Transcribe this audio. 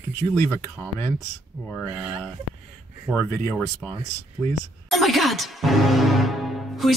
Could you leave a comment or a video response, please? Oh my god! Who is